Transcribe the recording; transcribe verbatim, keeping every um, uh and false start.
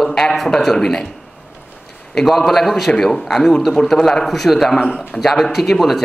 এক ফোঁটা চর্বি নাই। এই গল্প লেখক হিসেবেও আমি উর্দু পড়তে পারলে আরো খুশি হতাম। জাবেদ ঠিকই বলেছে।